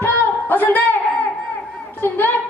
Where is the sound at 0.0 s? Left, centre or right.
Left.